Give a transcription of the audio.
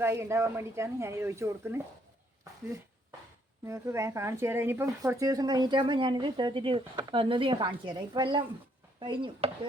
കായ് ഉണ്ടാവാൻ വേണ്ടിയിട്ടാണ് ഞാനിത് ഒഴിച്ച് കൊടുക്കുന്നത്. ഇത് നിങ്ങൾക്ക് കാണിച്ചു തരാം. ഇനിയിപ്പം കുറച്ച് ദിവസം കഴിഞ്ഞിട്ടാകുമ്പോൾ ഞാനിത് തേത്തിട്ട് വന്നത് ഞാൻ കാണിച്ചു തരാം. ഇപ്പം എല്ലാം കഴിഞ്ഞു.